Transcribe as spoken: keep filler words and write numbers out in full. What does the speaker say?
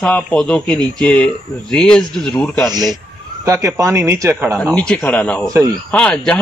सा पौधों के नीचे रेज्ड जरूर कर लें ताकि पानी नीचे खड़ा ना हो। नीचे खड़ा ना हो। सही। हाँ, जहाँ।